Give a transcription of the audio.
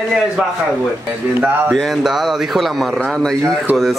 Es baja, güey. Es bien dada. Bien dada, dijo la marrana, hijo de